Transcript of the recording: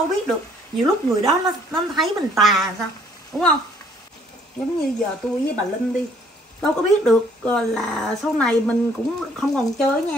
Biết được, nhiều lúc người đó nó thấy mình tà sao, đúng không? Giống như giờ tôi với bà Linh đi, đâu có biết được là sau này mình cũng không còn chơi với nhau.